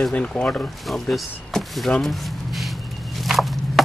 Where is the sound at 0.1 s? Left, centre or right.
Centre.